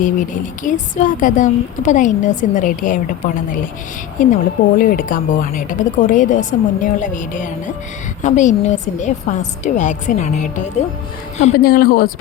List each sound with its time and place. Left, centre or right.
0.0 s a woman's voice: left